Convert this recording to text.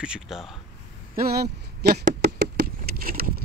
Küçük daha. Değil mi lan? Gel.